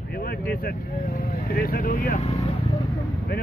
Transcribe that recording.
63 63 हो गया। मैंने।